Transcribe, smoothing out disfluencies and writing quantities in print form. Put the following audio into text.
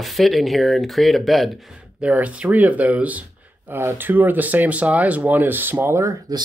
Fit in here and create a bed. There are three of those. Two are the same size, one is smaller. This